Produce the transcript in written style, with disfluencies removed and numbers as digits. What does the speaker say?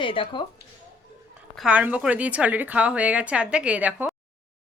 এই দেখো খাওয়া আরম্ভ করে দিয়েছি, অলরেডি খাওয়া হয়ে গেছে অর্ধেক। এই দেখো।